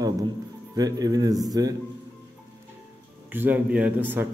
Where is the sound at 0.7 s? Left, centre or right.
Centre.